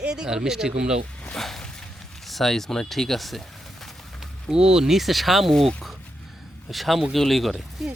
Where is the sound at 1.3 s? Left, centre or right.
Centre.